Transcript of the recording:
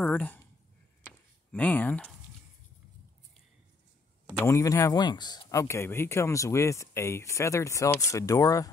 Birdman don't even have wings. Okay, but he comes with a feathered felt fedora.